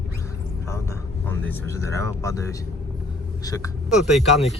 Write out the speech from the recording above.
Правда? Вон дивіться, вже дерева падають. Шик. Тайкан, який.